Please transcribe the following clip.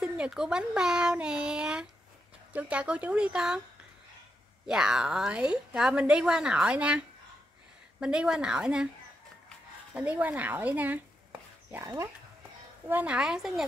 Sinh nhật của bánh bao nè. Chú chào cô chú đi con. Giỏi. Rồi mình đi qua nội nè. Mình đi qua nội nè. Mình đi qua nội nè. Giỏi quá. Đi qua nội ăn sinh nhật.